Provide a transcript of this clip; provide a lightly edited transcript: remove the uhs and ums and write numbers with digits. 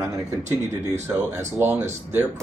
I'm going to continue to do so as long as their